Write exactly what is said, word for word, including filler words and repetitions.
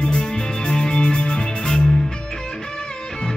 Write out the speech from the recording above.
(no speech)